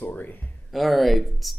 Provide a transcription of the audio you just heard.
All right.